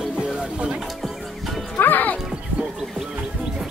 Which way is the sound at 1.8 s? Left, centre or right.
Left.